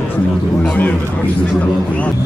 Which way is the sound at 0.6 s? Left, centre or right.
Left.